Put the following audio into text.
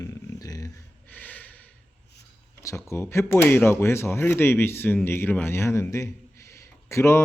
이제 자꾸 팻보이라고 해서 할리 데이비슨 얘기를 많이 하는데, 그런.